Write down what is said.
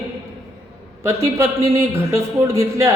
पती पत्नीने घटस्फोट घेतल्यास.